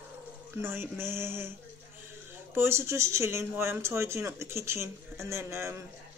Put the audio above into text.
Nightmare. Boys are just chilling while I'm tidying up the kitchen, and then.